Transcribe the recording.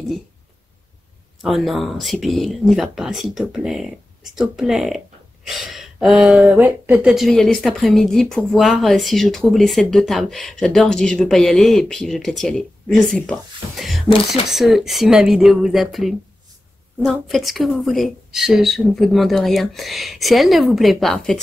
Oh non, Sybille, n'y va pas, s'il te plaît. S'il te plaît. Ouais, peut-être je vais y aller cet après-midi pour voir si je trouve les sets de table. J'adore, je dis je veux pas y aller et puis je vais peut-être y aller. Je sais pas. Bon, sur ce, si ma vidéo vous a plu, non, faites ce que vous voulez. Je ne vous demande rien. Si elle ne vous plaît pas, faites